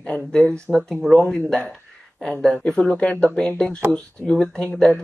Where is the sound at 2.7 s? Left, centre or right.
Centre.